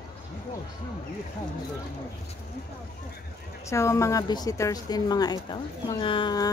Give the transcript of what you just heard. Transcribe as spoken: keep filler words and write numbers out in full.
So, mga visitors din mga ito. Mga.